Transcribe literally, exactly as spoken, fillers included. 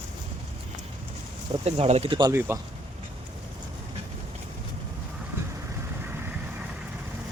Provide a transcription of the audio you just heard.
प्रत्येक झाडाला किती पालवी पहा.